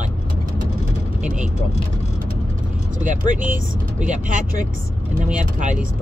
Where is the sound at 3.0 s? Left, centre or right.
Right.